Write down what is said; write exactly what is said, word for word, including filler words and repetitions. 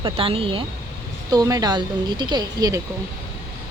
पता नहीं है, तो मैं डाल दूँगी, ठीक है। ये देखो।